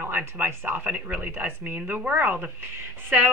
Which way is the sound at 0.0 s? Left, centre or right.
Right.